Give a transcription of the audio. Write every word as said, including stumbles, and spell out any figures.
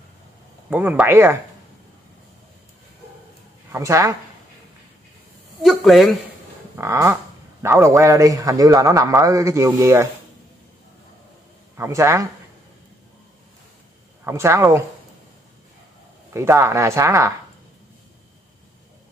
Bốn đến bảy à. Không sáng. Dứt liền. Đó, đảo đầu que ra đi, hình như là nó nằm ở cái chiều gì rồi. Không sáng. Không sáng luôn. Kỳ ta nè, sáng nè.